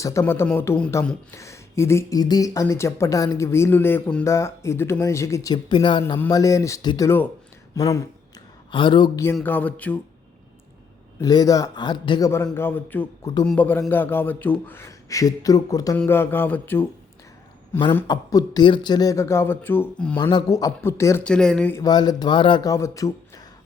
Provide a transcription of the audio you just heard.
సతమతమవుతూ ఉంటాము. ఇది ఇది అని చెప్పటానికి వీలు లేకుండా ఎదుటి మనిషికి చెప్పినా నమ్మలేని స్థితిలో మనం ఆరోగ్యం కావచ్చు, లేదా ఆర్థిక పరం కావచ్చు, కుటుంబ పరంగా కావచ్చు, శత్రుకృతంగా కావచ్చు, మనం అప్పు తీర్చలేక కావచ్చు, మనకు అప్పు తీర్చలేని వాళ్ళ ద్వారా కావచ్చు.